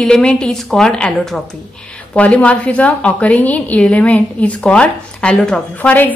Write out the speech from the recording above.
Element is called allotropy. Polymorphism occurring in element is called allotropy. For